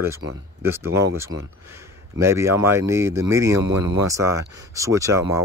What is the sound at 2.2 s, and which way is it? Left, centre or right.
Speech, centre.